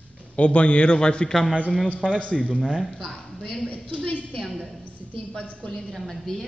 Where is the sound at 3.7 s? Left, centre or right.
Left.